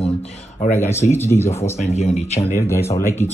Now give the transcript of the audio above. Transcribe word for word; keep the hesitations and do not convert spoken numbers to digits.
All right guys, so if today is your first time here on the channel, guys, I would like you to